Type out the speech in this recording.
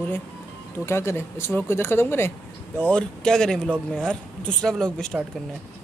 तो क्या करें, इस व्लॉग को इधर ख़त्म करें और क्या करें व्लॉग में यार, दूसरा व्लॉग भी स्टार्ट करना है।